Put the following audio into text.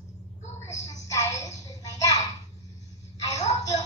Two Christmas carols with my dad. I hope you